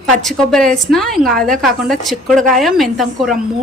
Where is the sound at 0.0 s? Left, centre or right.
Centre.